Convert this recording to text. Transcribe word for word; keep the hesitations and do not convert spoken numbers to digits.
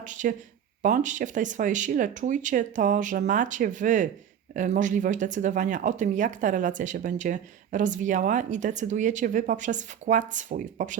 Bądźcie w tej swojej sile, czujcie to, że macie wy możliwość decydowania o tym, jak ta relacja się będzie rozwijała i decydujecie wy poprzez wkład swój, poprzez